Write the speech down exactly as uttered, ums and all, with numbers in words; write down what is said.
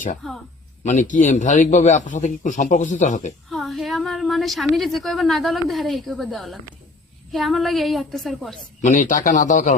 হ্যাঁ। মানে কি শারীরিকভাবে আপনার সাথে কি কোনো সম্পর্ক ছিল তার সাথে? হ্যাঁ, হে আমার মানে স্বামীর যে কয়বার না দেওয়া লাগবে, হ্যাঁ হে কয়বার দেওয়া লাগবে। হে আমার লাগে এই অত্যাচার করছে। মানে টাকা না দেওয়ার কারণে।